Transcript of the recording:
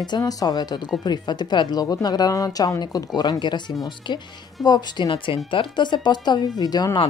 На Советот го прифати предлогот на градоначалникот Горан Герасимовски во општина Центар да се постави видеонадзор.